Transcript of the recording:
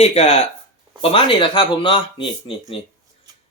นี่ก็ประมาณนี้แหละครับผมเนาะนี่นี่นี่